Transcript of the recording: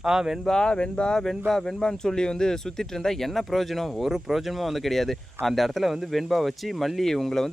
வெண்பா வெண்பா வெண்பா வெண்பான்னு சொல்லி வந்து சுற்றிட்டு இருந்தால் என்ன பிரயோஜனம்? ஒரு பிரயோஜனமும் வந்து கிடையாது. அந்த இடத்துல வந்து வெண்பா வச்சு மல்லி உங்களை வந்து.